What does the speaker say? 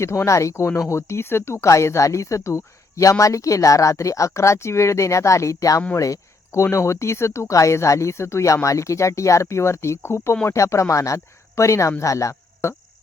होणारी कोण होतीस तू काय झालीस तू या मालिकेला रात्री 11ची वेळ देण्यात आली. त्यामुळे कोण होतीस तू काय झालीस तू या मालिकेच्या TRPवरती खूप मोठ्या प्रमाणात परिणाम झाला.